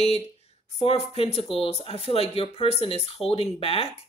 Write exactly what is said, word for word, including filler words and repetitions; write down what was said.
Four of Pentacles, I feel like your person is holding back.